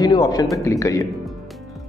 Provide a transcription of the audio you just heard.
Option पर click करिए।